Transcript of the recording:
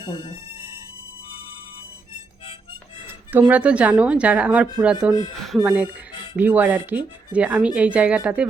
করব। তোমরা তো জানো, যারা আমার পুরাতন মানে ভিউয়ার আর কি, যে আমি এই জায়গাটাতে।